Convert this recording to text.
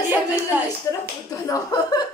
يعمل like. الاشتراك في القناة.